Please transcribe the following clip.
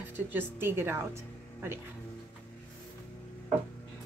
Have to just dig it out, but yeah.